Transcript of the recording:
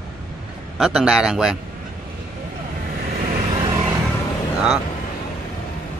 Ếch Tân Đa đàng hoàng. Đó.